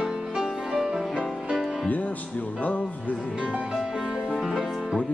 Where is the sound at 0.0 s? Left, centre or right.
Centre.